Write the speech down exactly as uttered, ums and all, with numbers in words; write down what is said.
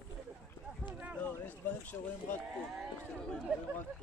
לא, יש דברים שרואים רק פה. רואים רק פה.